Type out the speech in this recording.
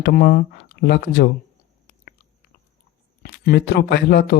લખજો. મિત્રો, પહેલાં તો.